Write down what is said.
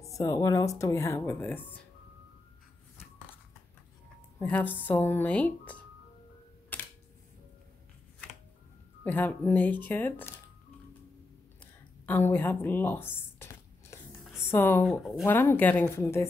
So what else do we have with this? We have soulmate. We have naked. And we have lost. So what I'm getting from this